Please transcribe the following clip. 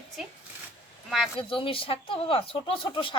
মাকে জমির শাক তো বাবা, ছোট ছোট শাক।